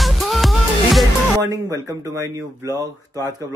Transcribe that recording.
Hey guys, good morning, welcome to my new vlog. तो आज का